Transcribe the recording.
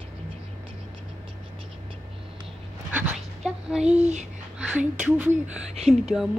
Ai, ai, ai, tu, me deu.